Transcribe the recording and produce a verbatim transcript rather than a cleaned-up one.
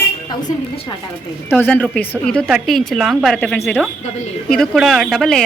Thousand ಇಂದ start ಆಗುತ್ತೆ ಇದು. ತೌಸಂಡ್ ರುಪೀಸು ಇದು. Thirty inch long ಬರುತ್ತೆ ಫ್ರೆಂಡ್ಸ್ ಇದು. ಡಬಲ್ ಇದು ಕೂಡ ಡಬಲ್.